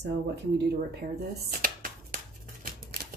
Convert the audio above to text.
So what can we do to repair this?